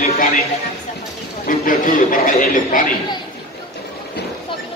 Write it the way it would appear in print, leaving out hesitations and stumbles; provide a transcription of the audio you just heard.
Elefani. Good for two para kay Elefani.